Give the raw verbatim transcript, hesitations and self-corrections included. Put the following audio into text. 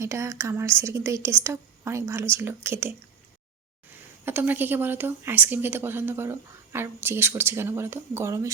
এটা কামার্সের, কিন্তু এই টেস্টটাও অনেক ভালো ছিল খেতে। আর তোমরা কে কে বলো তো আইসক্রিম খেতে পছন্দ করো? আর জিজ্ঞেস করছি কেন বলো তো, গরমের।